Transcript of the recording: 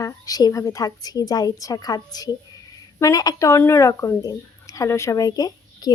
সেইভাবে থাকছি, যা ইচ্ছা খাচ্ছি, মানে একটা অন্যরকম দিন। হ্যালো সবাইকে, কি।